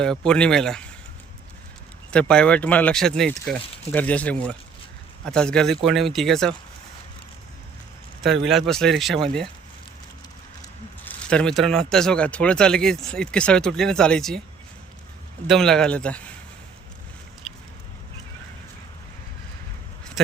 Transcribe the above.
पौर्णिमेला. तर पायवाट मला लक्षात नाही इतकं गर्दी असल्यामुळं. आता आज गर्दी कोण आहे, मी तिघाचा. तर विलास बसला रिक्षामध्ये. तर मित्रांनो, आत्ताच बघा, थोडं चाललं की इतकी सवय तुटली ना चालायची, दम लागायला आता.